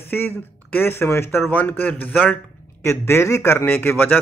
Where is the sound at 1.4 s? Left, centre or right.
Left.